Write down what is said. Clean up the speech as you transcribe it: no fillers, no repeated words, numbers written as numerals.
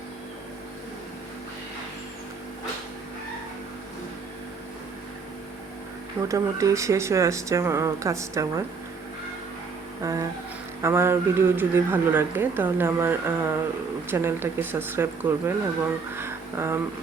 মোটামুটি শেষ হয়ে আসছে কাজটা আমার। আমার ভিডিও যদি ভালো লাগে তাহলে আমার চ্যানেলটাকে সাবস্ক্রাইব করবেন এবং।